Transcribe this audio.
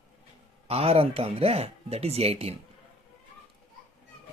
R ಅಂತ ಅಂದರೆ that is 18.